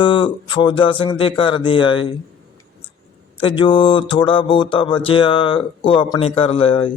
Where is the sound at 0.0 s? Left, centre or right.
Centre.